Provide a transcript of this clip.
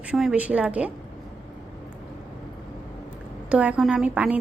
সময় বেশি লাগে। তো এখন আমি পানি